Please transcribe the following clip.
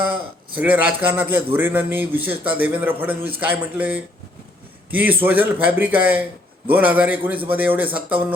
सगळे राजकारणातल्या धुरीणांनी, विशेषतः देवेंद्र फडणवीस काय म्हटले की सोशल फॅब्रिक आहे. 2019मध्ये एवढे 57.